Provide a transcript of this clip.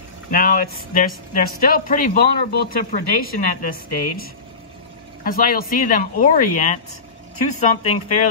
Now they're still pretty vulnerable to predation at this stage. That's why you'll see them orient to something fairly